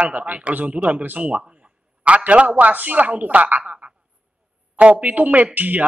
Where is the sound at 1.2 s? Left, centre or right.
Right.